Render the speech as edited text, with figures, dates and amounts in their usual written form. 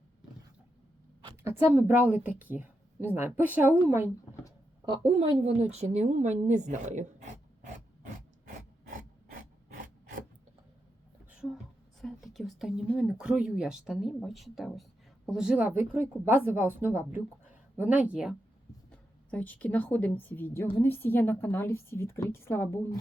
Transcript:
А це ми брали такі. Не знаю, пише Умань, а Умань воно чи не Умань, не знаю. Так що це такі останні новини. Крою я штани, бачите, ось. Положила викройку, базова основа брюк. Вона є. Зайчики, знаходимо ці відео. Вони всі є на каналі, всі відкриті, слава Богу.